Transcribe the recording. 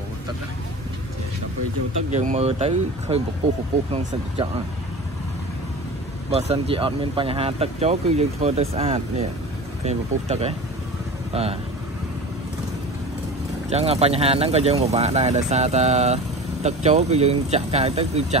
ទឹកដល់ពេលចូលទឹកយើងមើលទៅឃើញពពុះក្នុងសាច់កញ្ចក់បើសិនជាអត់មានបញ្ហាទឹកចូលគឺយើងធ្វើទៅស្អាតនេះឃើញពពុះទឹកហ៎បាទអញ្ចឹងបញ្ហាហ្នឹងក៏យើងពិបាកដែរដោយសារតែទឹកចូលគឺយើងចាក់កាវទៅគឺចាក់។